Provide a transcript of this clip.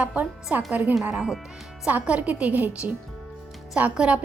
आपण साखर घेणार आहोत. साखर किती घ्यायची? साखर.